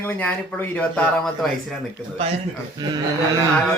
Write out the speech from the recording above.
ഞാനിപ്പോഴും 26-ാമത്തെ വയസ്സിലാണ് നിൽക്കുന്നത്.